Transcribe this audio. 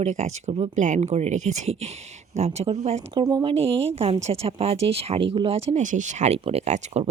পরে কাজ করব প্ল্যান করে রেখেছি। গামছা করে কাজ করবো মানে গামছা ছাপা যে শাড়িগুলো আছে না, সেই শাড়ি পরে কাজ করব।